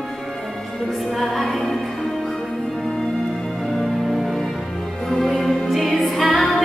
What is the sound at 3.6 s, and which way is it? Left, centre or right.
Music, centre.